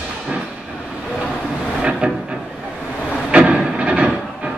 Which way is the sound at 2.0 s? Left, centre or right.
Right.